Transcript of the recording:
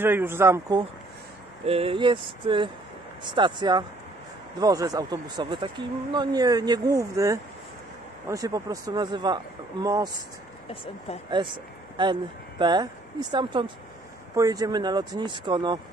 Już zamku jest stacja, dworzec autobusowy, taki no nie główny. On się po prostu nazywa Most SNP. SNP i stamtąd pojedziemy na lotnisko. No.